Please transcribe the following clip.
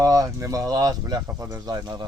А, не могла ж, бляха, подождать, надо.